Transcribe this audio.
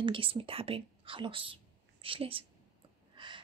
جسمي تعبان، خلاص مش لازم.